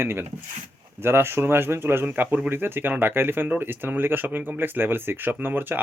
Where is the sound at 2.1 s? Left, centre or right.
Right.